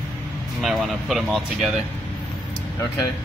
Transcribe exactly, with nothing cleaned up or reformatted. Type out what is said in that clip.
You might wanna put them all together. Okay.